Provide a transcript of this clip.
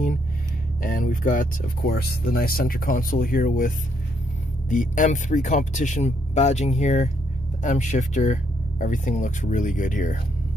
And we've got, of course, the nice center console here with the M3 competition badging here, the M shifter. Everything looks really good here.